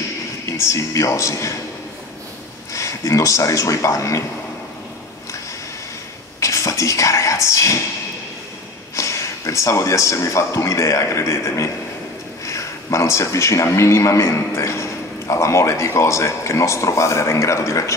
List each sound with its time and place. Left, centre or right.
0.5 s a man's voice: left
2.7 s speech: left
6.4 s speech: left
8.9 s a man's voice: left